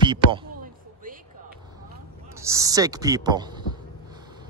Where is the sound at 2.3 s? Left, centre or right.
Centre.